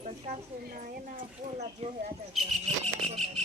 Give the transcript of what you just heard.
સાસુના એના પોલા જોહે આધાર કાર્ડ.